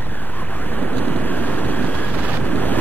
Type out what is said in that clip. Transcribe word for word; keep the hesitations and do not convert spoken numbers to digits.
(no speech)